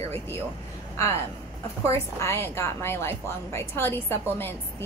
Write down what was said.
With you. Of course, I got my Lifelong Vitality supplements.